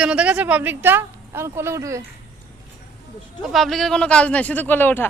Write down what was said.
দেখেছে পাবলিকটা এখন কোলে উঠবে। পাবলিকের কোনো কাজ নাই, শুধু কোলে ওঠা।